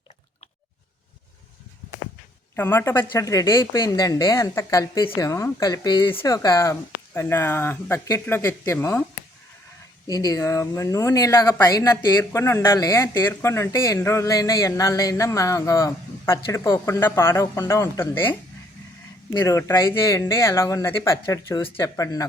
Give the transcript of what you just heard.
టమాటా పచ్చడి రెడీ అయిపోయిందండి. అంతా కలిపేసాము. కలిపేసి ఒక బకెట్లోకి ఎత్తాము. ఇది నూనె ఇలాగ పైన తేరుకొని ఉండాలి. తేరుకొని ఉంటే ఎన్ని రోజులైనా ఎన్నాళ్ళైనా మా పచ్చడి పోకుండా పాడవకుండా ఉంటుంది. మీరు ట్రై చేయండి. ఎలాగున్నది పచ్చడి చూసి చెప్పండి నాకు.